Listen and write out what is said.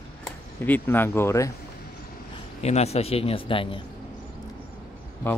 Вид на горы и на соседнее здание.